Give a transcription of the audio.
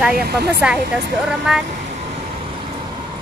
Sayang pamasahe, tapos doon raman.